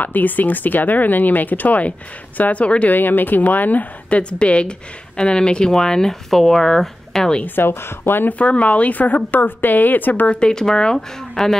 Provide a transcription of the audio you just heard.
These things together and then you make a toy. So that's what we're doing. I'm making one that's big and then I'm making one for Ellie. So one for Molly for her birthday. It's her birthday tomorrow. And